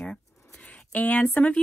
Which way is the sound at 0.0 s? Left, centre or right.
Left.